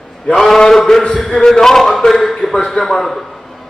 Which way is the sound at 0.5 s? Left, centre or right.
Centre.